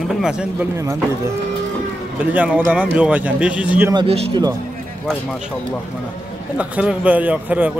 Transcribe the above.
Bilmasa endi bilmayman deydi. Bilgan odam ham yo'q ekan. 525 kilo. Voy mashalloh mana. Endi 41 yo 40.